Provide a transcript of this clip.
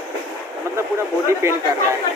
मतलब पूरा body pain कर रहा है।